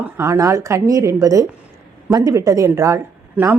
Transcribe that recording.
ஆனால் கண்ணீர் என்பது வந்துவிட்டது என்றால் நாம்